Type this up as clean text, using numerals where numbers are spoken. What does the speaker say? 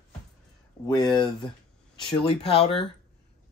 With chili powder.